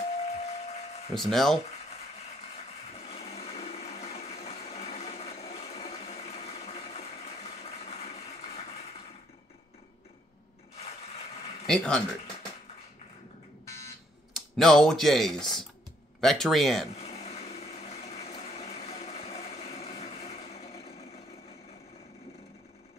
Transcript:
There's an L. 800. No J's. Back to Rianne.